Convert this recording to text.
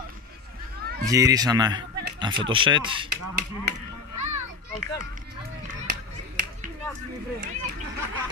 Γυρίσανε αυτό το σετ.